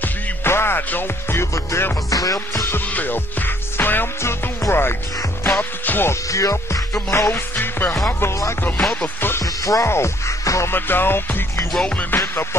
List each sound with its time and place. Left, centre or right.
0.0 s music: left
2.0 s music: left
2.7 s music: left
6.2 s music: left
7.5 s music: left
9.4 s music: left
10.7 s music: left